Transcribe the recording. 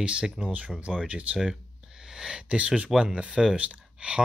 Signals from Voyager 2. This was when the first